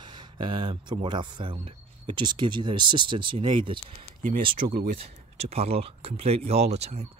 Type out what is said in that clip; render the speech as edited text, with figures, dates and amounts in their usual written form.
From what I've found. It just gives you the assistance you need that you may struggle with to paddle completely all the time.